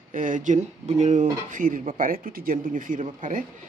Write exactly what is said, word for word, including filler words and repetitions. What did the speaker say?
Jën bu ñu fiirir ba pare, tuuti jën bu ñu fiirir ba pare.